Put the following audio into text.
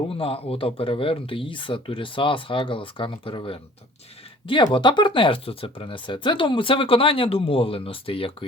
Руна, Ота перевернута, Іса, Турісас, Хагалас, Кано перевернута. Гебо, та партнерство це принесе. Це виконання домовленостей якихось.